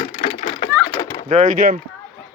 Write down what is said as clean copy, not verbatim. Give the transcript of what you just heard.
Değdim.